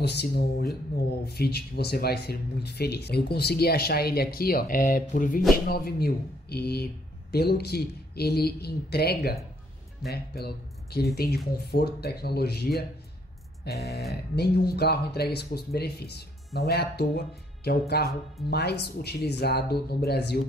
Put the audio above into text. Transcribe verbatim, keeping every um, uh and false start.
No, no, no Fit que você vai ser muito feliz. Eu consegui achar ele aqui, ó, é, por vinte e nove mil e pelo que ele entrega, né, pelo que ele tem de conforto, tecnologia, é, nenhum carro entrega esse custo-benefício. Não é à toa que é o carro mais utilizado no Brasil.